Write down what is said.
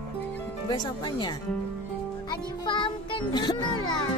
Best apanya? Adik fahamkan dulu lah.